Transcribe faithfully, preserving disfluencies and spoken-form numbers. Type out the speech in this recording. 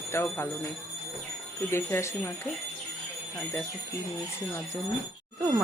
শরীরটাও ভালো নেই, তো দেখে আসি মাকে। আর দেখো কি নিয়েছি মার জন্য। তো।